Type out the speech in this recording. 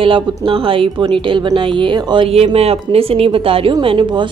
आप उतना high ponytail बनाइए। और ये मैं अपने से नहीं बता रही हूँ, मैंने बहुत